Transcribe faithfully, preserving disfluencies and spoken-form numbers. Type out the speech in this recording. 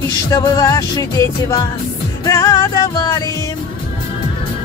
И чтобы ваши дети вас радовали.